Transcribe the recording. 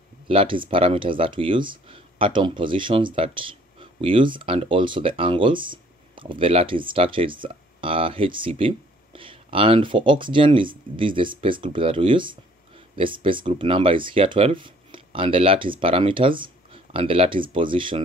Lattice parameters that we use, atom positions that we use, and also the angles of the lattice structure is HCP. And for oxygen, this is the space group that we use. The space group number is here 12, and the lattice parameters and the lattice positions.